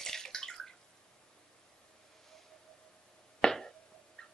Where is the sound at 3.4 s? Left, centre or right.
Centre.